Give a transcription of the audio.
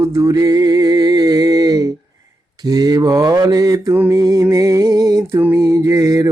দূরে, কে বলে তুমি নেই, তুমি যে।